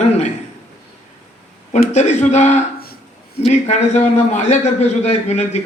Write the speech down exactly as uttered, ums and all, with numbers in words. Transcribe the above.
नाही, पण तरीसुद्धा मी खाडेसाहेबांना माझ्यातर्फे सुद्धा एक विनंती.